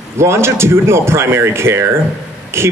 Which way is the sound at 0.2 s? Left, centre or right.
Right.